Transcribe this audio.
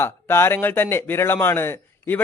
താരങ്ങൾ തന്നെ വിരളമാണ്.